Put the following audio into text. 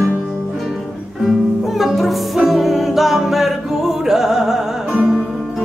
Uma profunda amargura.